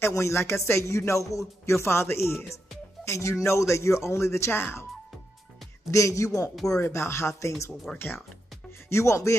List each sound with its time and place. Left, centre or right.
0.0 s speech: left
5.9 s speech: left
8.8 s speech: left